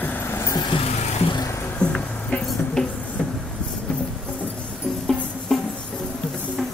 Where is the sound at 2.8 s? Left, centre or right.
Centre.